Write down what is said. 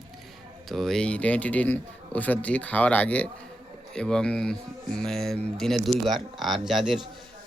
তো এই রেনিটিডিন ওষুধটি খাওয়ার আগে এবং দিনে দুইবার, আর যাদের